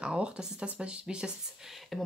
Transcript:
Auch. Das ist das, wie ich das jetzt im